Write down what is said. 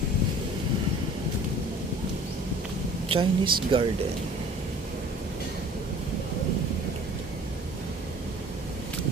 Chinese Garden.